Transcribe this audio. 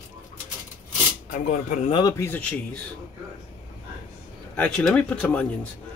I'm going to put another piece of cheese. Actually, let me put some onions.